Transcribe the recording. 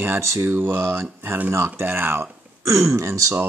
How to knock that out and solve.